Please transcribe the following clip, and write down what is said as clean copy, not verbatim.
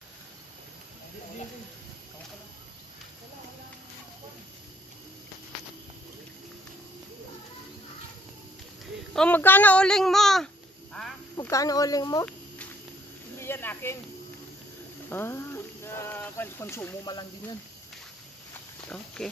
Oh, magkano uling mo? Ha? Magkano uling mo? Hindi yan akin. Ah. Konsumo man lang din yan. Okay.